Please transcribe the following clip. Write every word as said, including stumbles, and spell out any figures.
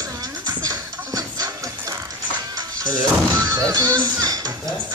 Hvad laver du? Bathroom?